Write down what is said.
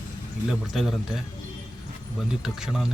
ಇಲ್ಲೇ ಬರ್ತಾಯಿದ್ದಾರಂತೆ. ಬಂದಿದ ತಕ್ಷಣ.